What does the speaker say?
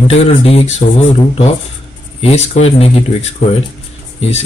Integral dx over root of a squared negative x squared is